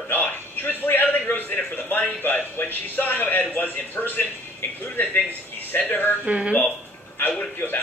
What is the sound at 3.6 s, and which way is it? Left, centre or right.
Speech, left.